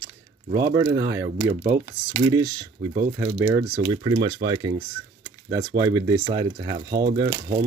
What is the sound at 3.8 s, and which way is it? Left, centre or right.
Speech, right.